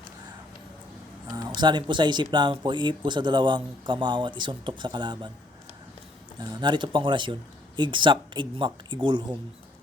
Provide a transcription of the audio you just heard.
Usalin po sa isip lamang po, iipo sa dalawang kamao at isuntok sa kalaban. Narito pang orasyon. Igsak, igmak, igulhom.